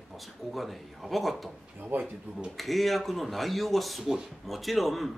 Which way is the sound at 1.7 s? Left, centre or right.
Right.